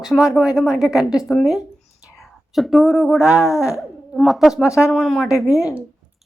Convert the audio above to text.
మార్గం అయితే మనకి కనిపిస్తుంది. చుట్టూరు కూడా మొత్తం శ్మశానం అన్నమాట ఇది.